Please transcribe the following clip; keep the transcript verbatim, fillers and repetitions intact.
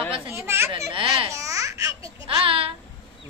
பாப்பா செஞ்சு கொடுக்குறல்ல. ஆ.